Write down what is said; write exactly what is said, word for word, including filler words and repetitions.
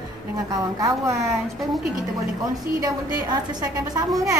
dengan kawan-kawan supaya mungkin kita boleh kongsi dan boleh uh, selesaikan bersama kan.